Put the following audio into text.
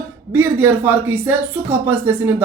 Bir diğer farkı ise su kapasitesinin